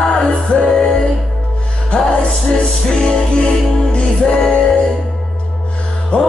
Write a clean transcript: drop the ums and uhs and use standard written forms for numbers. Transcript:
Fällt, heißt es wir gegen die Welt.